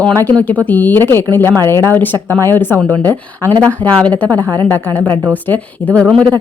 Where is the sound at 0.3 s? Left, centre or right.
Left.